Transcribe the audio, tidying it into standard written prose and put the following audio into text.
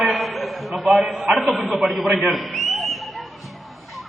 பாரு, அடுத்த குறிப்பை படிக்க போறேன் கேளு.